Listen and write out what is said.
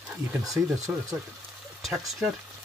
You can see this, so it's like textured.